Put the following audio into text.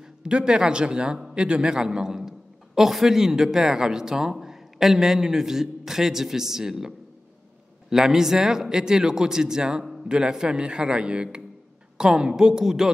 De père algérien et de mère allemande. Orpheline de père à 8 ans, elle mène une vie très difficile. La misère était le quotidien de la famille Harayeg. Comme beaucoup d'autres.